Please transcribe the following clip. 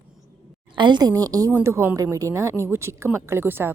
ಅಲ್ಲದೆ ಈ ಒಂದು ಹೋಮ್ ರೆಮಿಡಿನ ನೀವು ಚಿಕ್ಕ ಮಕ್ಕಳಿಗೂ ಸಹ.